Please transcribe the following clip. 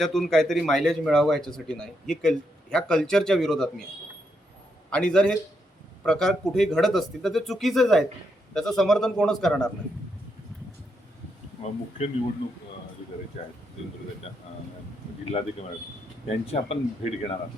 त्यातून काहीतरी मायलेज मिळावं ह्याच्यासाठी नाही. ह्या कल्चरच्या विरोधात मी आहे आणि जर हे प्रकार कुठेही घडत असतील तर ते चुकीचेच आहेत, त्याचं समर्थन कोणच करणार नाही. मुख्य निवडणूक अधिकारी जे आहेत सिंधुदुर्गाच्या, जिल्हाधिकारी मॅडम, त्यांची आपण भेट घेणार आहात.